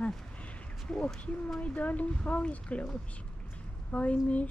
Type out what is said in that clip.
Oh, my darling, how is close. I miss.